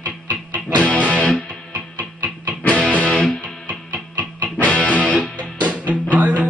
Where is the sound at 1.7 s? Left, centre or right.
Right.